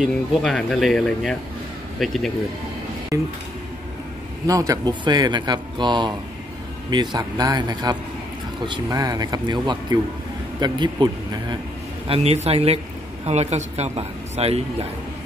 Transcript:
กินพวกอาหารทะเลอะไรเงี้ย ไปกินอย่างอื่น นอกจากบุฟเฟ่ต์นะครับก็ มีสั่งได้นะครับคาโกชิมะนะครับ เนื้อวากิวจากญี่ปุ่นนะฮะ อันนี้ไซส์เล็ก 599 บาท ไซส์ใหญ่